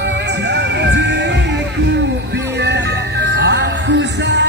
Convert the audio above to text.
Janjiku biyen aku.